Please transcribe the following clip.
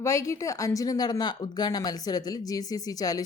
വൈകിട്ട് 5-ന് നടന്ന ഉദ്ഘാടന മത്സരത്തിൽ GCC.